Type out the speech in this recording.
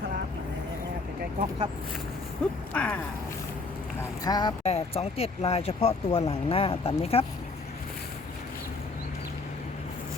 ครับมาแล้วใกล้ๆกล้องครับ ปึ๊บอ้าว ผ่านครับ827ลายเฉพาะตัวหลังหน้าตามนี้ครับ